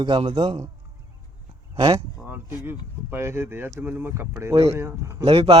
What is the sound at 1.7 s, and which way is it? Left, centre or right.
Speech, right.